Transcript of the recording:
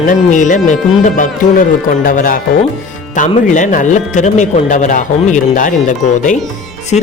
கண்ணன் மேல மிகுந்த பக்தி உணர்வு கொண்டவராகவும் தமிழ்ல நல்ல திறமை கொண்டவராகவும் இருந்தார் இந்த கோதை. சிறு